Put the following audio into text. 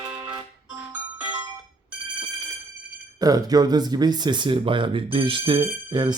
Evet, gördüğünüz gibi sesi bayağı bir değişti. Eğer